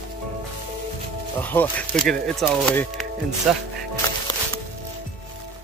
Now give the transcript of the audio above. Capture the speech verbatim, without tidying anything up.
Oh, look at it. It's all the way inside.